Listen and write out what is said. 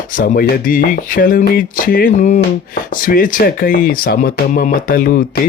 సమయ దీక్షలు నిచ్చేను, స్వేచ్ఛకై సమత మమతలు.